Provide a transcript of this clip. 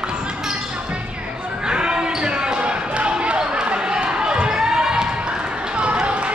Now we get our run. Now we get our run.